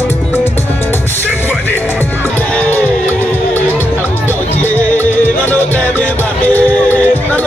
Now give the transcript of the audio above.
Shake body.